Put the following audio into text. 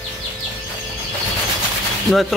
Nuestro